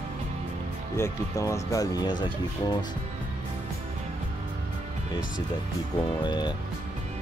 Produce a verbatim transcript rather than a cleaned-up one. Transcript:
E aqui estão as galinhas aqui com os... Esse daqui com é,